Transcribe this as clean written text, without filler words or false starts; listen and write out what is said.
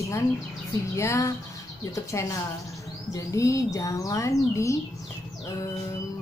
Dengan via YouTube channel. Jadi jangan di